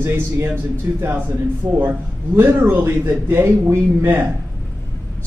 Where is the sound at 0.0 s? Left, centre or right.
Right.